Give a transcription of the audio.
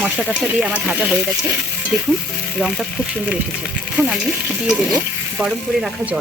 মশলা টশলা দিয়ে আমার ভাজা হয়ে গেছে। দেখুন রংটা খুব সুন্দর এসেছে। এখন আমি দিয়ে দেব গরম করে রাখা জল।